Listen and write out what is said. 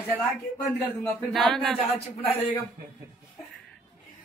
जला के बंद कर दूंगा, फिर ना, ना। जहाँ छुपना रहेगा।